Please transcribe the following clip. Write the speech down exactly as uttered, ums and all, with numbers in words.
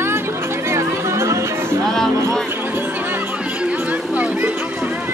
יאללה, בואי.